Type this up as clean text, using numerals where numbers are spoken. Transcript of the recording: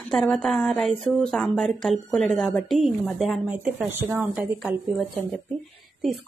తర్వాత రైసు సాంబార్ కలుపుకోలేడు కాబట్టి ఇంక మధ్యాహ్నం అయితే ఫ్రెష్గా ఉంటుంది, కలిపివచ్చు అని చెప్పి.